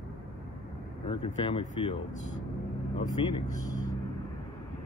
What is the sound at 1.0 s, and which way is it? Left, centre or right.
Speech, centre.